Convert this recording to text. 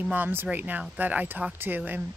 Moms right now that I talk to, and